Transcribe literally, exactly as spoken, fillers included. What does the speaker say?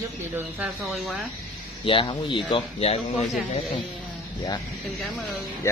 Giúp gì đường xa xôi quá. Dạ không có gì cô. Dạ con xin phép. Vậy, dạ. Xin cảm ơn. Dạ.